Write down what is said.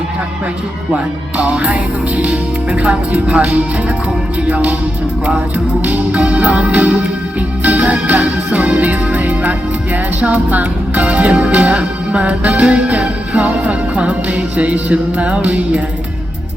ทักไปทุกวัน ต่อให้ต้องขีดเป็นครั้งที่พันฉันก็คงจะยอมจนกว่าจะรู้ ลองดูอีกทีละกัน so this เพลงรักที่แกชอบฟัง อย่างเนี้ยมานั่งด้วยกันพร้อมฟังความในใจฉันแล้วหรือยัง